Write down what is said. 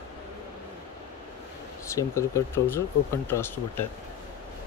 Same colour का trouser और contrast दुपट्टा है।